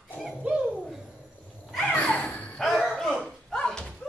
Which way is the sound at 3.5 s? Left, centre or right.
Centre.